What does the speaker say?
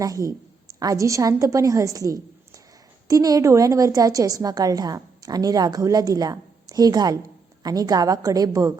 नाही. आजी शांतपणे हसली. तिने डोळ्यांवरचा चष्मा काढला आणि राघवला दिला. हे घाल आणि गावाकडे बघ.